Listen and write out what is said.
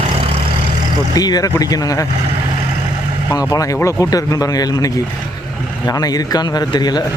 ஒரு டீ வேறு குடிக்கணுங்க. வாங்க போகலாம். எவ்வளோ கூட்டம் இருக்குன்னு பாருங்கள். 7 மணிக்கு யானை இருக்கான்னு வேறு தெரியலை.